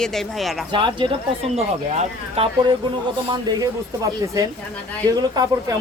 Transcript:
দেয় ভাইয়ারা। যার যেটা পছন্দ হবে। আর কাপড়ের গুণগত মান দেখে বুঝতে পারতেছেন যেগুলো কাপড় কেমন।